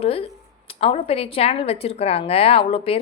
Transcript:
அவ்வளோ பெரிய சேனல் வச்சுருக்குறாங்க, அவ்வளோ பேர்.